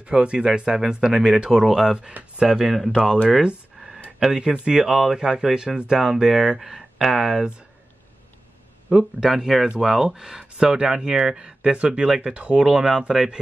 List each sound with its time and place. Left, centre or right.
0.0 s speech: right; by 2.9 s centre
4.2 s speech: centre
8.8 s speech: centre; by 12.6 s right
12.6 s speech: centre